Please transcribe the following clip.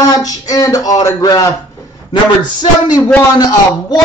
Patch and autograph, numbered 71 of